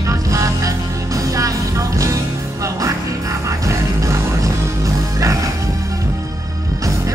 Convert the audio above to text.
No spot and me I no king. But one thing I'ma tell you, I was.